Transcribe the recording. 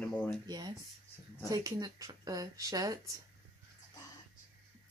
The morning. Yes. 7:30. Taking the shirt.